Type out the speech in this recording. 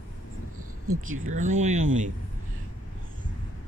You keep running away on me.